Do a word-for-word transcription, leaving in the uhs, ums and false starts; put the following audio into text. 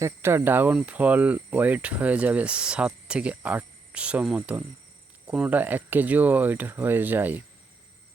একটা ড্রাগন ফল ওয়েট হয়ে যাবে সাত থেকে আটশো মতন, কোনোটা এক কেজিও ওয়েট হয়ে যায়।